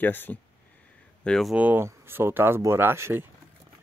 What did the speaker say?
Que é assim. Daí eu vou soltar as borrachas aí.